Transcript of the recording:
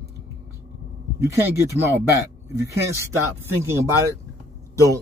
You can't get tomorrow back. If you can't stop thinking about it, don't.